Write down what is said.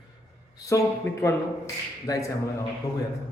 So मित्रांनो, जायचं आहे आम्हाला गावात, बघूयात.